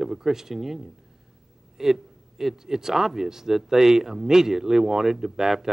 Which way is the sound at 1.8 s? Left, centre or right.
Centre.